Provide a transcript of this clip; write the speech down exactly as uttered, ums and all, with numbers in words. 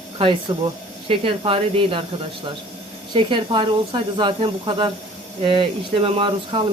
Kayısı bu. Şekerpare değil arkadaşlar. Şekerpare olsaydı zaten bu kadar e, işleme maruz kalmıyor.